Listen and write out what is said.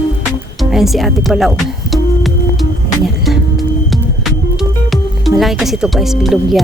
Ayan si ate pala oh. Ayan. Malaki kasi to guys, bilog yan.